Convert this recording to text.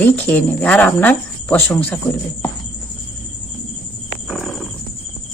খেয়ে নেবে আর আপনার প্রশংসা করবে।